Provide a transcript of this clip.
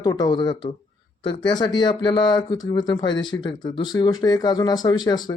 तोटा होत राहतो. तर त्यासाठी आपल्याला कृत्रिम रेतन फायदेशीर ठरतं. दुसरी गोष्ट, एक अजून असा विषय असतो.